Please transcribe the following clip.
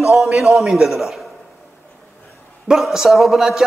Amin, amin dedilar. Bir sababini aytgan.